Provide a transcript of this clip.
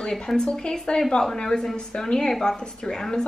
A pencil case that I bought when I was in Estonia. I bought this through Amazon.